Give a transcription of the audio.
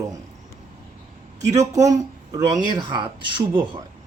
রং, কীরকম রঙের হাত শুভ হয়?